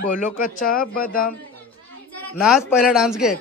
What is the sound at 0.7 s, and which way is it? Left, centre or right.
Speech, left.